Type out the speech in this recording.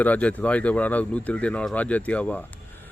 ராஜாத்தி தாய் தகப்பனான 124 ராஜாத்தியாவா.